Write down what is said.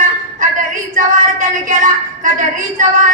कटारीचा वार त्याने केला, कटारीचा वार.